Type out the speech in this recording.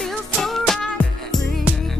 Feels so right.